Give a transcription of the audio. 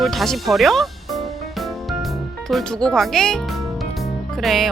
돌 다시 버려? 돌 두고 가게? 그래.